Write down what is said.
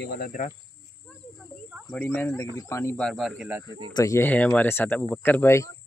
ये वाला दरख्त बड़ी मेहनत लगी थी, पानी बार बार के लाते थे। तो ये है हमारे साथ अबू बकर भाई।